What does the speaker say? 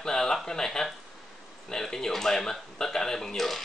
Lắp cái này ha. Này là cái nhựa mềm, tất cả này bằng nhựa.